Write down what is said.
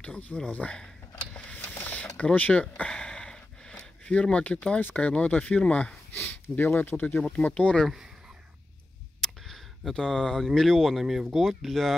Да, зараза. Короче, фирма китайская, но эта фирма делает вот эти вот моторы. Это миллионами в год для